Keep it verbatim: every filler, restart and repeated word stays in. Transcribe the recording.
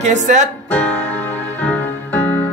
K set.